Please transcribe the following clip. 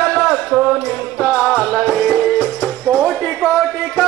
Luck ನಿಂತಾಲವೇ. ಕೋಟಿ ಕೋಟಿ.